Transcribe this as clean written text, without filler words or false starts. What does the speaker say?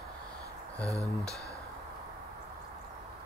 And.